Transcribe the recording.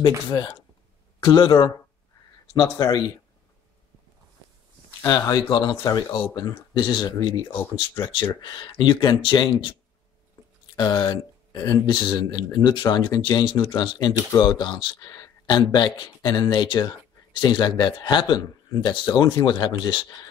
Big of a clutter. It's not very, how you call it, not very open. This is a really open structure, and you can change, and this is a neutron, you can change neutrons into protons and back, and in nature things like that happen. And that's the only thing what happens is